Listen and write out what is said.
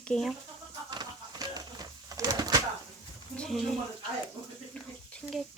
게요. 챙길게요.